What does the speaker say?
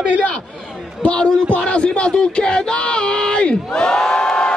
Família, barulho para as rimas do Kenai!